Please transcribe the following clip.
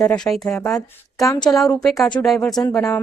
ધરાશાયી થયા બાદ કામચલાઉ રૂપે કાચું ડાયવર્ઝન બનાવવામાં.